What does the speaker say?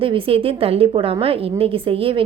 விஷயத்தையும் தள்ளி போடாமல் இன்றைக்கி செய்ய வேண்டிய.